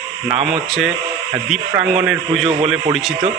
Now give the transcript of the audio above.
নাম হচ্ছে দ্বীপ প্রাঙ্গণের পুজো বলে পরিচিত।